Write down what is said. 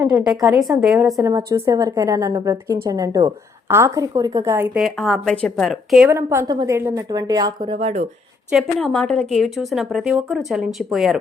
ఏంటంటే కనీసం దేవర సినిమా చూసేవరకైనా నన్ను బ్రతికించండి అంటూ ఆఖరి కోరికగా అయితే ఆ అబ్బాయి చెప్పారు. కేవలం 19 ఏళ్లున్నటువంటి ఆ కుర్రవాడు చెప్పిన ఆ మాటలకి చూసిన ప్రతి ఒక్కరూ చలించిపోయారు.